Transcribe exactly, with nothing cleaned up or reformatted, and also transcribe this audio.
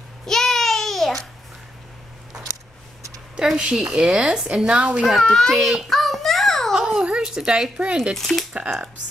Yay! There she is. And now we have to take... Oh no! Oh, here's the diaper and the teacups.